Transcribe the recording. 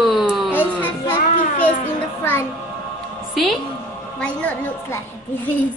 It has happy face in the front. See? But it not looks like happy face.